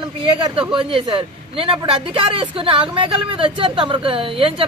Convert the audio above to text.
PA గారితో phone చేశారు. నేను అప్పుడు అధికారం వేసుకుని ఆగమేఘాల మీద వచ్చాను. తమకు ఏం